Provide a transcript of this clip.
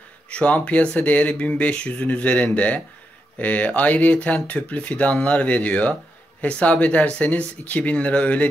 Şu an piyasa değeri 1500'ün üzerinde. Ayrıyeten tüplü fidanlar veriyor. Hesap ederseniz 2000 lira öyle.